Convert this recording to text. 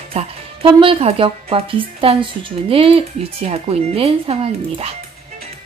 자, 현물 가격과 비슷한 수준을 유지하고 있는 상황입니다.